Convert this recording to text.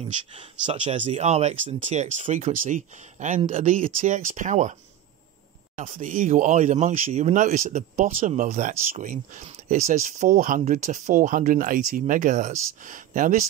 Such as the RX and TX frequency and the TX power. Now, for the eagle-eyed amongst you, you will notice at the bottom of that screen it says 400 to 480 megahertz. Now this